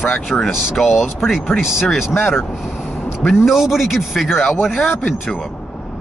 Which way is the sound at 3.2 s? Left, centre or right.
Centre.